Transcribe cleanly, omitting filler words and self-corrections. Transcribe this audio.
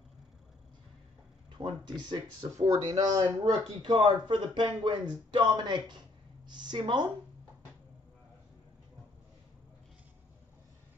26 of 49, rookie card for the Penguins, Dominic Simone.